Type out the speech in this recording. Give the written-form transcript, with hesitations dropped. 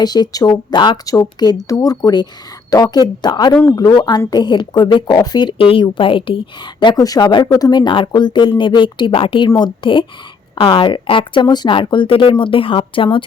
বয়সের ছোপ, দাগ ছোপকে দূর করে ত্বকে দারুণ গ্লো আনতে হেল্প করবে কফির এই উপায়টি। দেখো, সবার প্রথমে নারকোল তেল নেবে একটি বাটির মধ্যে, আর 1 চামচ নারকোল তেলের মধ্যে হাফ চামচ